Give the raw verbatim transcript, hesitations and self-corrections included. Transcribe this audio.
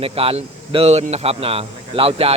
ในการเดินนะครับนะเราจะ